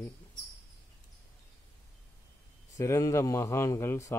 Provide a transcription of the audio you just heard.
சிறந்த மகான்கள்.